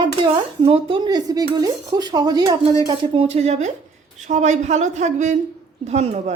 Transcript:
দেওয়া নতুন রেসিপিগুলি খুব সহজেই আপনাদের কাছে পৌঁছে যাবে। সবাই ভালো থাকবেন। ধন্যবাদ।